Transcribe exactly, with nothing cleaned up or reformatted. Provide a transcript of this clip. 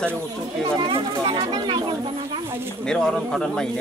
उठ्छु, के गर्ने कसो गर्ने मेरो अरन खटनमा हिँडे।